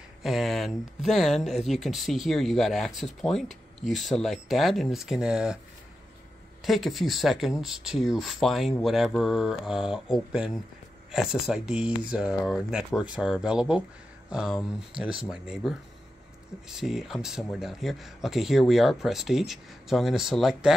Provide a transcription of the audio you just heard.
And then, as you can see here, you got access point. You select that, and it's going to take a few seconds to find whatever open SSIDs or networks are available. And this is my neighbor. Let me see, I'm somewhere down here. Okay, here we are, Prestige. So I'm going to select that.